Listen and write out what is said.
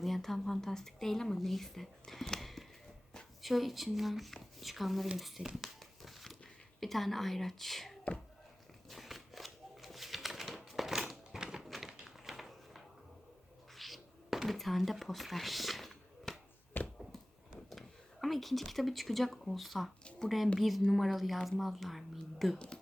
Yani tam fantastik değil ama neyse. Şöyle içinden çıkanları göstereyim. Bir tane ayraç. Bir tane de poster. Ama ikinci kitabı çıkacak olsa buraya bir numaralı yazmazlar mıydı?